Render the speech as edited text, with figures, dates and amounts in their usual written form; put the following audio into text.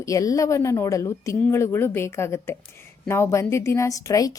ಎಲ್ಲವನ್ನ ನೋಡಲು ತಿಂಗಳುಗಳು ಬೇಕಾಗುತ್ತೆ. ನಾವು ಬಂದಿದ್ದ ದಿನ ಸ್ಟ್ರೈಕ್.